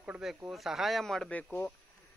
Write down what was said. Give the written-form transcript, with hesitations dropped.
ಕೊಡಬೇಕು, ಸಹಾಯ ಮಾಡಬೇಕು.